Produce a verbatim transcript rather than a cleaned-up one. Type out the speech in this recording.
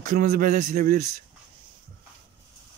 Kırmızı beze silebiliriz.